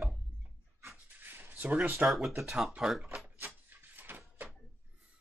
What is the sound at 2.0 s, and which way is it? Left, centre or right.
Speech, centre.